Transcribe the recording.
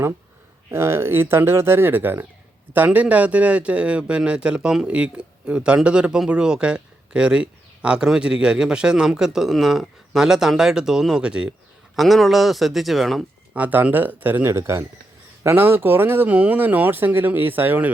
ഈ തണ്ടുകൾ തിരഞ്ഞെടുക്കാൻ. തണ്ടിന്റെ അകത്തിന് പിന്നെ ചിലപ്പം ഈ തണ്ട് തുരപ്പൻ പുഴുവൊക്കെ കയറി ആക്രമിച്ചിരിക്കുമായിരിക്കും. പക്ഷേ നമുക്ക് നല്ല തണ്ടായിട്ട് തോന്നുകയൊക്കെ ചെയ്യും. അങ്ങനെയുള്ളത് ശ്രദ്ധിച്ച് വേണം ആ തണ്ട് തിരഞ്ഞെടുക്കാൻ. രണ്ടാമത്, കുറഞ്ഞത് 3 നോട്ട്സെങ്കിലും ഈ സയോണിൽ.